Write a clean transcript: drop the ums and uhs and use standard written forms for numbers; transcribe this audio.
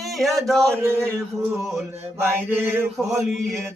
ধরে ফুল বাইরে ফলিয়ে।